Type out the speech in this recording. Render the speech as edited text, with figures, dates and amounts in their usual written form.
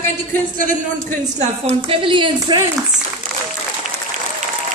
An die Künstlerinnen und Künstler von Family and Friends.